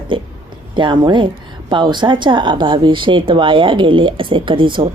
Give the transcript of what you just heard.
त्यामुळे पावसाच्या अभावी शेत वाया गेले असे कधीच होत.